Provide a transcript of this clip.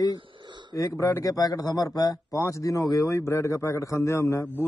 एक ब्रेड के पैकेट था हमारे पे, 5 दिन हो गए वही ब्रेड का पैकेट खाते हमने।